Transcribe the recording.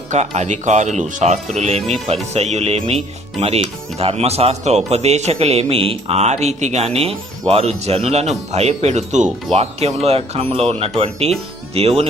అధికారులు, శాస్త్రులేమి, పరిసయ్యులేమి, మరి ధర్మశాస్త్ర ఉపదేశకులేమి ఆ రీతిగానే వారు జనులను భయపెడుతూ వాక్యంలో లేఖనంలో ఉన్నటువంటి దేవుని